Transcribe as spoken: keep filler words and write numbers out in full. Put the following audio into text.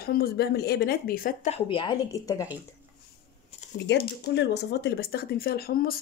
الحمص بيعمل إيه يا بنات؟ بيفتح وبيعالج التجاعيد. بجد كل الوصفات اللي بستخدم فيها الحمص.